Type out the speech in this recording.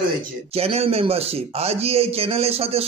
রয়েছে। Channel membership, আজই এই চ্যানেলের সাথে।